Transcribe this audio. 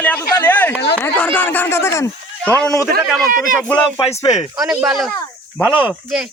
হ্যাঁ, কন কন কন, কথা কন। তোমার অনুভূতিটা কেমন? তুমি সবগুলো প্রাইজ পেয়ে? অনেক ভালো। ভালো। যে।